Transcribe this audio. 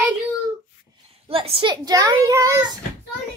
Let's sit down, guys.